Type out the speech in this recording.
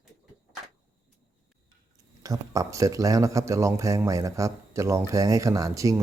ครับปรับเสร็จแล้วนะครับ จะลองแทงใหม่นะครับ จะลองแทงให้ขนานชิ่ง